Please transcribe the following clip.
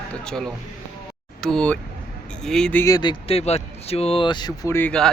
তো চলো, তো এই দিকে দেখতেই পাচ্ছ সুপুরি গাছ।